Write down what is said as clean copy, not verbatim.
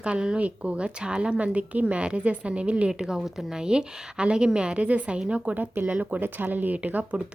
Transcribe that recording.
కాలంలో ఎక్కువగా చాలామందికి మ్యారేజెస్ అనేవి లేటుగా అవుతున్నాయి. అలాగే మ్యారేజెస్ అయినా కూడా పిల్లలు కూడా చాలా లేటుగా పుడుతున్నారు.